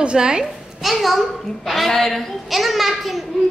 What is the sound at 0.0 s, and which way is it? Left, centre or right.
Speech, right.